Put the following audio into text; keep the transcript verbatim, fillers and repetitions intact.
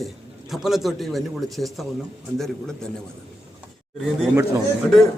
తపనతోటి ఇవన్నీ కూడా చేస్తూ ఉన్నాం. అందరికీ కూడా ధన్యవాదాలు. జరిగింది. అంటే.